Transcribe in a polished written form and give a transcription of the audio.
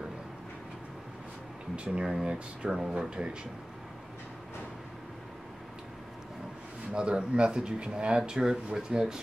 Continuing the external rotation. Another method you can add to it with the